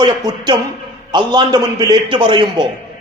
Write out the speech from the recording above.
കുറ്റം അള്ളാന്റെ മുൻപിൽ ഏറ്റുപറയുമ്പോ.